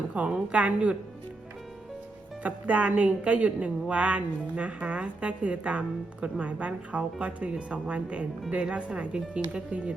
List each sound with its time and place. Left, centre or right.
0.3 s a woman's voice: right
2.4 s a woman's voice: right